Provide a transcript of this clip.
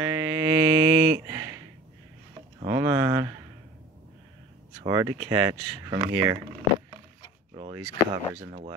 Hold on. It's hard to catch from here with all these covers in the way.